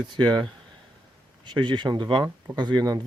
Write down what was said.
Pozycję 62 pokazuje nam.